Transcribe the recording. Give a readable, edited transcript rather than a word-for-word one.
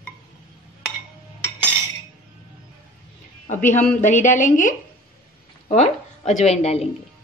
अभी हम दही डालेंगे और अजवाइन डालेंगे।